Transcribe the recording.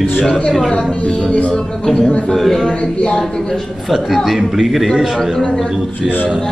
Gli altri hanno bisogno. Comunque, infatti i templi greci erano tutti a.